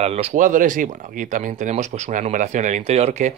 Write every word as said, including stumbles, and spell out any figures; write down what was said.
Los jugadores. Y bueno, aquí también tenemos pues una numeración en el interior que